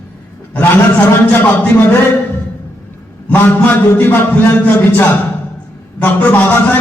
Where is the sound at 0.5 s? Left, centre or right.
Left.